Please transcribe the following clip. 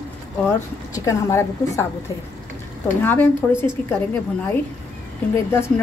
और चिकन हमारा बिल्कुल साबुत है। तो यहाँ पे हम थोड़ी सी इसकी करेंगे भुनाई, क्योंकि 10 मिनट।